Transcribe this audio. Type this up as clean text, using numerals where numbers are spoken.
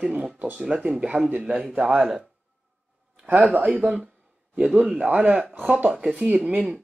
متصلة بحمد الله تعالى. هذا أيضا يدل على خطأ كثير من